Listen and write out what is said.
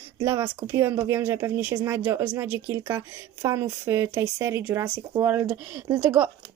Dla Was kupiłem, bo wiem, że pewnie się znajdzie kilka fanów tej serii Jurassic World, dlatego.